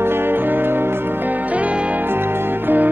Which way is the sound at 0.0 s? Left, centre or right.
Right.